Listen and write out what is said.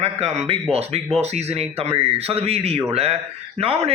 வணக்கம். Bigg Boss season 8 Tamil. So அந்த வீடியோவில் நாமினேட்.